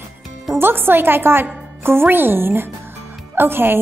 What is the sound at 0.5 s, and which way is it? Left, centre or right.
A woman's voice, right.